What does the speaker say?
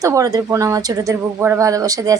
তো বড়দের প্রণাম আর ছোটদের বুক ভরা ভালোবাসা দিয়ে।